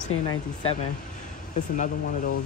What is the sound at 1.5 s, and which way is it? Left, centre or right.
Speech, left.